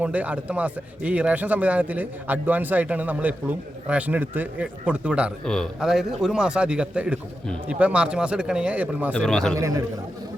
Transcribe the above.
കൊണ്ട് അടുത്ത മാസം ഈ റേഷൻ സംവിധാനത്തിൽ അഡ്വാൻസ് ആയിട്ടാണ് നമ്മൾ എപ്പോഴും റേഷൻ എടുത്ത് കൊടുത്തു വിടാറ്. അതായത് ഒരു മാസം അധികത്തെ എടുക്കും. ഇപ്പം മാർച്ച് മാസം എടുക്കണമെങ്കിൽ ഏപ്രിൽ മാസം അങ്ങനെയാണ് എടുക്കുന്നത്.